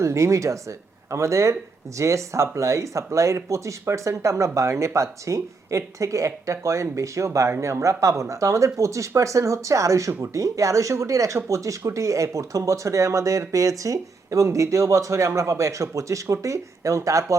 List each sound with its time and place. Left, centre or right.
0.0 s speech: right